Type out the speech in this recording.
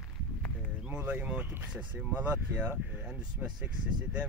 Muğla İmam Hatip Lisesi, Malatya Endüstri Meslek Lisesi,